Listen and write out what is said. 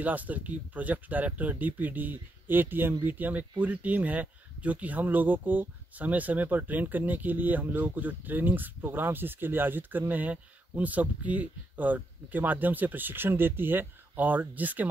जिला स्तर की project director, DPD, ATM, BTM एक पूरी टीम है जो कि हम लोगों को समय समय पर ट्रेन करने के लिए, हम लोगों को जो ट्रेनिंग्स प्रोग्राम्स इसके लिए आयोजित करने हैं उन सब की के माध्यम से प्रशिक्षण देती है और जिसके।